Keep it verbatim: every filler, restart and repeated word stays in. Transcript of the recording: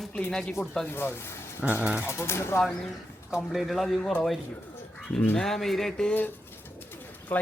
Clean ആക്കി കൊടുത്താൽ മതി പ്രാവിന്. ആ ആ അപ്പൊ പിന്നെ പ്രാവിന് കംപ്ലൈന്റുകൾ അധികം കുറവായിരിക്കും. പിന്നെ മെയിനായിട്ട്.